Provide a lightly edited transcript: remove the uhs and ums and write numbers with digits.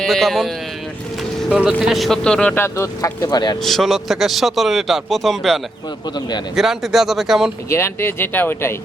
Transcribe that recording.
কেমন? 16 থেকে 17টা দুধ থাকতে পারে আর কি। 16 থেকে 17 লিটার প্রথম বিয়ানে। প্রথম বিয়ানে। গ্যারান্টি দেওয়া যাবে কেমন? গ্যারান্টি যেটা ওইটাই।